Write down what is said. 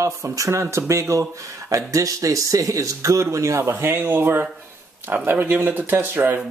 From Trinidad and Tobago, a dish they say is good when you have a hangover. I've never given it a test drive,